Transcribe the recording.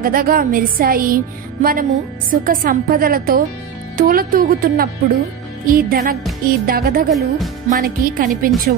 దగదగా మెరిశాయి. మనము సుఖ సంపదలతో తూలతూగుతున్నప్పుడు ఈ దగదగలు మనకి కనిపించవు.